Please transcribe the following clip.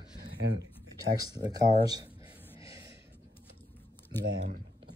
And attacks the cars. Then.